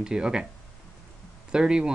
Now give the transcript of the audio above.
2. Okay. 31.